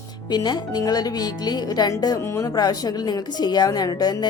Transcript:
പിന്നെ നിങ്ങളൊരു വീക്ക്ലി 2-3 പ്രാവശ്യമെങ്കിലും നിങ്ങൾക്ക് ചെയ്യാവുന്നതാണ് കേട്ടോ.